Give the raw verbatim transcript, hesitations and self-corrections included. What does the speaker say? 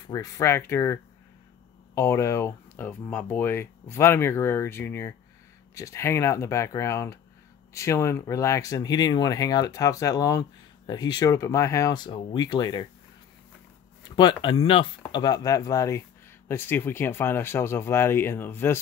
Refractor auto of my boy Vladimir Guerrero Junior Just hanging out in the background, chilling, relaxing. He didn't even want to hang out at Topps that long that he showed up at my house a week later. But enough about that Vladdy. Let's see if we can't find ourselves a Vladdy in this.